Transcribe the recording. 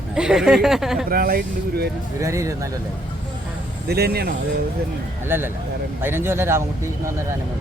എത്ര ആളായിട്ടുണ്ട് ഗുരുവായൂർ? ഗുരുവായൂർ 24 കൊല്ലം. ഇതിൽ തന്നെയാണോ? അത് തന്നെയാണോ? അല്ലല്ലല്ല, 15 കൊല്ലം രാമൻകുട്ടി എന്ന് പറഞ്ഞ.